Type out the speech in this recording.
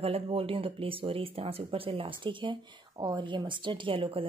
गलत बोल रही हूँ तो प्लीज़ सॉरी। इस तरह से ऊपर से इलास्टिक है और ये mustard yellow colour.